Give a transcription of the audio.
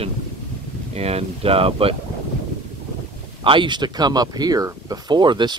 And but I used to come up here before this